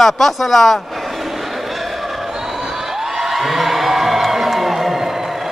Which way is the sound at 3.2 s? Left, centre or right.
Centre.